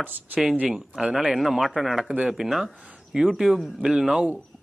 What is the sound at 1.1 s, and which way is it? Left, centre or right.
A man's voice, centre.